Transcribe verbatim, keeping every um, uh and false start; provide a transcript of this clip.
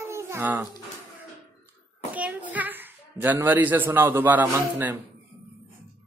हाँ, जनवरी से सुनाओ दोबारा मंथ नेम।